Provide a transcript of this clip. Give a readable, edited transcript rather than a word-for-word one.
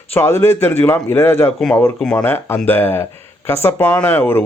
so அதிலே தெரிஞ்சுக்கலாம் இளையராஜாவுக்கும் அவருக்குமான அந்த கசப்பான ஒரு